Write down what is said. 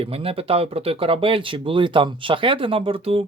Мене питали про той корабель, чи були там шахеди на борту.